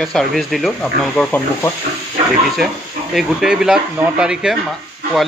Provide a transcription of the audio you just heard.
Service দিলোঁ আপোনালোকৰ সন্মুখত দেখিছে। এই গোটেইবিলাক 9 তাৰিখে পোৱালি।